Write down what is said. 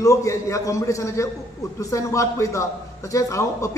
लोक ह्या कॉम्पिटिशनाचे उत्सुकतायेन वाट पळयता. तशेंच हांव.